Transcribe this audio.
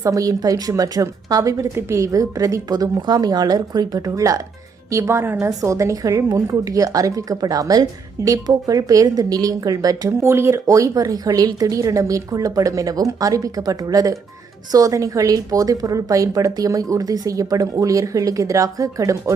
சபையின் பயிற்சி மற்றும் அபிவிருத்தி பிரிவு பிரதி பொது முகாமையாளர் குறிப்பிட்டுள்ளார். இவ்வாறான சோதனைகள் முன்கூட்டியே அறிவிக்கப்படாமல் டிப்போக்கள், பேருந்து நிலையங்கள் மற்றும் ஊழியர் ஓய்வறைகளில் திடீரென மேற்கொள்ளப்படும் எனவும் அறிவிக்கப்பட்டுள்ளது. சோதனைகளில் போதைப்பொருள் பயன்படுத்தியமை உறுதி செய்யப்படும் ஊழியர்களுக்கு எதிராக கடும்